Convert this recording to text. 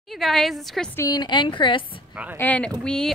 You guys, it's Christine and Chris. Hi. And we